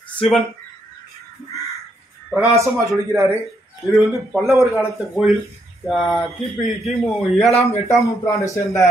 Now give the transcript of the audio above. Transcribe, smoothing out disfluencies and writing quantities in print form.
சிவன் பிரகாசமா சொல்லிக்கிறாரு. இது வந்து பல்லவர் காலத்து கோயில். கிமு 7ஆம் 8ஆம் நூற்றாண்டை சேர்ந்த.